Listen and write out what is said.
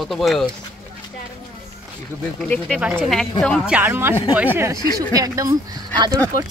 কত বয়স? দেখতে পাচ্ছেন একদম 4 মাস বয়সের শিশুকে একদম আদর করছে।